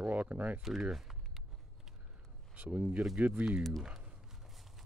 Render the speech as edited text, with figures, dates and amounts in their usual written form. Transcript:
We're walking right through here so we can get a good view.